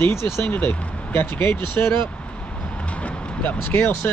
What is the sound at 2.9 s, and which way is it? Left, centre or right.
Vehicle, left.